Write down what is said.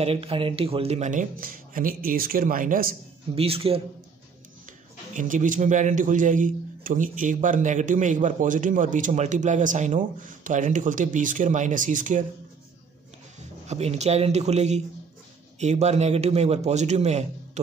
Direct identity खोल दी मैंने, यानी a square minus b square। इनके बीच में भी आइडेंटिटी खुल जाएगी, क्योंकि एक बार नेगेटिव में एक बार पॉजिटिव में और बीच में मल्टीप्लाई का साइन हो तो आइडेंटिटी खुलती है b square minus c square। अब इनकी आइडेंटिटी खुलेगी, एक बार नेगेटिव में एक बार पॉजिटिव में है तो।